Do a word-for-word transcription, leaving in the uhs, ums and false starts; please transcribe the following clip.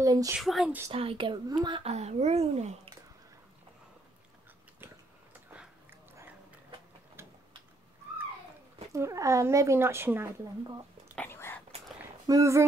And Schweinsteiger, Mata, Rooney. Uh, maybe not Schneiderlin, but anyway. Moving.